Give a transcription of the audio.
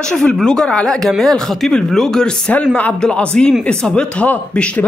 كشف البلوجر علاء جمال خطيب البلوجر سلمى عبد العظيم إصابتها باشتباه.